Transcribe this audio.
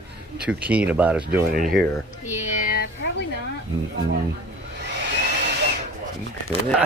too keen about us doing it here. Yeah, probably not. Mm-mm. Okay.